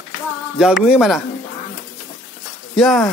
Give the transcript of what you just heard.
Jagungnya mana? Ya.